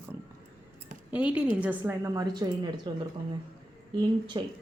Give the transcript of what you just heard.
18 இன்ச்சஸில் இந்த மாதிரி செயின் எடுத்துகிட்டு வந்திருக்கோங்க. Link chain.